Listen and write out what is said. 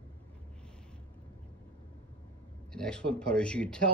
An excellent putter. As you can tell